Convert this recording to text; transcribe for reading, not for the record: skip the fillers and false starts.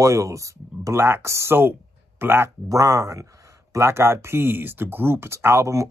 Oils, Black Soap, Black Ron, Black Eyed Peas. The group's album